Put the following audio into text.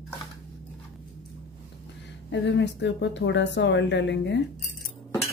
अब हम इसके ऊपर थोड़ा सा ऑयल डालेंगे।